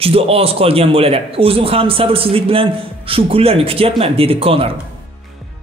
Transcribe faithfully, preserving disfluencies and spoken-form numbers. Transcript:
Juda oz qolgan bo'ladi. O'zim ham sabrsizlik bilan shu kunlarni kutyapman, dedi Konor.